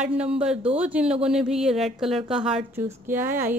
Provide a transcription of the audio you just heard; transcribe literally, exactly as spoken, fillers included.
Card number दो, जिन लोगों ने भी ये रेड कलर का हार्ट चूज किया है, आइए।